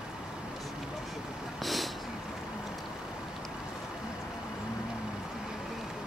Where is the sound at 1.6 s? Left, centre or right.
Centre.